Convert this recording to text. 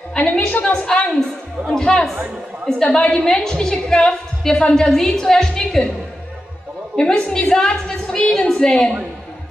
Eine Mischung aus Angst und Hass ist dabei, die menschliche Kraft der Fantasie zu ersticken. Wir müssen die Saat des Friedens säen.